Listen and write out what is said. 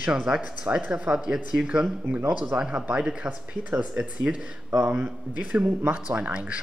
Schon sagt, zwei Treffer habt ihr erzielen können. Um genau zu sein, hat beide Kas Peters erzielt. Wie viel Mut macht so ein Eingeschaltet?